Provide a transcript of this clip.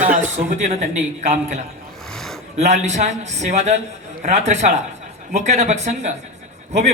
सोबतीनं त्यांनी काम केलं. लाल निशान, सेवादल, रात्रशाळा, मुख्याध्यापक संघ, होमी.